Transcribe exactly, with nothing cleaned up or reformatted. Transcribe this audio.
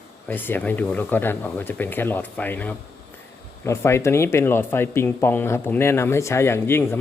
ไว้เสียบให้ดูแล้วก็ด้านออกก็จะเป็นแค่หลอดไฟนะครับ หลอดไฟตัวนี้เป็นหลอดไฟปิงปองนะครับ ผมแนะนำให้ใช้อย่างยิ่งสำ